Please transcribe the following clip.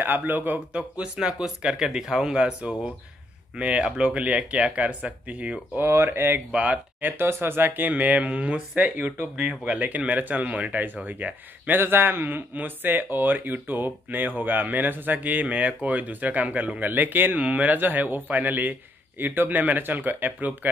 आप लोगों को तो कुछ ना कुछ करके दिखाऊंगा। सो मैं आप लोगों के लिए क्या कर सकती हूँ। और एक बात, मैं तो सोचा कि मैं मुझसे यूट्यूब नहीं होगा, लेकिन मेरा चैनल मोनेटाइज हो ही गया। मैं सोचा मुझसे और यूट्यूब नहीं होगा, मैंने सोचा कि मैं कोई दूसरा काम कर लूँगा, लेकिन मेरा जो है वो फाइनली यूट्यूब ने मेरे चैनल को अप्रूव कर।